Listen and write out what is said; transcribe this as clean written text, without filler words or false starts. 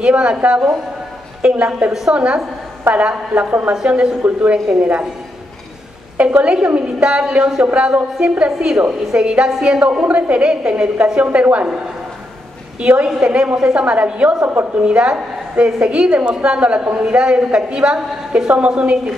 Llevan a cabo en las personas para la formación de su cultura en general. El Colegio Militar Leoncio Prado siempre ha sido y seguirá siendo un referente en la educación peruana. Y hoy tenemos esa maravillosa oportunidad de seguir demostrando a la comunidad educativa que somos una institución.